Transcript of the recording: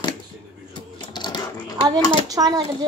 I've been like trying to like do.